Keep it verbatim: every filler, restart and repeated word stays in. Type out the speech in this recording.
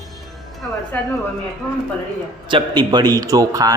આ વરસાદનો મેઠો ને પલળી જાય. ચપટી ભરી ચોખા.